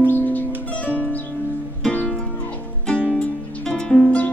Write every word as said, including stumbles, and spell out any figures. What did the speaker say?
(no speech)